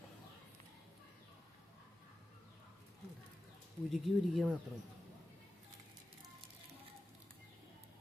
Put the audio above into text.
ഉരുകി ഉരുകിയാണ് കത്തണത്.